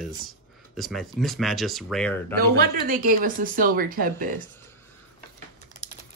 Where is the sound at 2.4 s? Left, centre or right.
Right.